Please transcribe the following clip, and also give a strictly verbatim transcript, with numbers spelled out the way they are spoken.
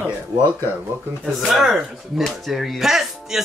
Yeah, welcome, welcome to Yes, the sir. mysterious Pest. Yes.